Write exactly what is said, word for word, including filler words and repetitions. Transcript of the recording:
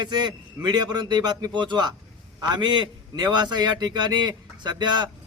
मीडियापर्यंत ही बातमी पोहोचवा. आम्ही नेवासा या ठिकाणी सध्या.